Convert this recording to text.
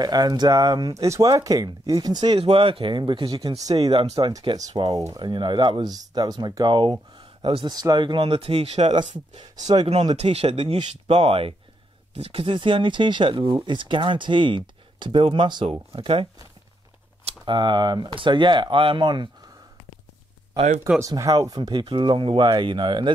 And it's working. You can see it's working because you can see that I'm starting to get swole. And, you know, that was my goal. That was the slogan on the t-shirt. That's the slogan on the t-shirt that you should buy, because it's the only t-shirt that is guaranteed to build muscle, okay? So, yeah, I am on... I've got some help from people along the way, you know, and